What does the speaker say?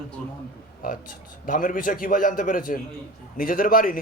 আচ্ছা আচ্ছা। ধামের বিষয়ে কীভাবে জানতে পেরেছেন? নিজেদের বাড়ি?